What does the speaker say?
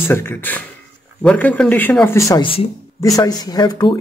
Circuit. Working condition of this IC. This IC have two